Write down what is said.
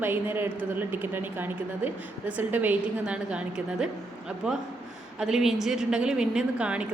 വൈകുന്നേരം എടുത്തതുള്ള ടിക്കറ്റാണ് ഈ കാണിക്കുന്നത്. റിസൾട്ട് വെയിറ്റിംഗ് എന്നാണ് കാണിക്കുന്നത്. അപ്പോൾ അതിൽ വിൻ ചെയ്തിട്ടുണ്ടെങ്കിൽ വിന്നെന്ന് കാണിക്കും.